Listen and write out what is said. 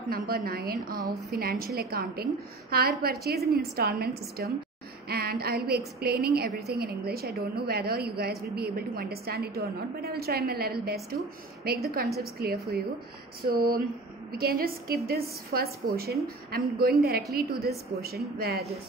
Number 9 of Financial Accounting, Hire Purchase and Installment System, and I'll be explaining everything in English. I don't know whether you guys will be able to understand it or not, but I will try my level best to make the concepts clear for you. So we can just skip this first portion. I'm going directly to this portion where this.